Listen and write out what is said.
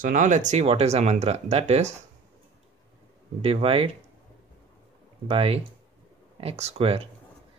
So now let's see what is the mantra. That is divide by x square.